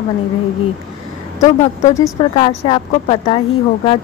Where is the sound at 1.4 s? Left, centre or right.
Left.